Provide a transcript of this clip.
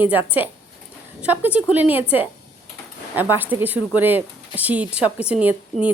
যাচ্ছে। সব কিছু খুলে নিয়েছে, বাঁশ থেকে শুরু করে শিট সব কিছু নিয়ে নিয়ে।